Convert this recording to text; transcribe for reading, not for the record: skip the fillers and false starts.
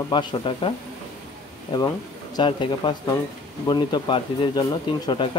500 টাকা এবং 4 থেকে 5 নং বর্ণিত প্রার্থীদের জন্য 300 টাকা।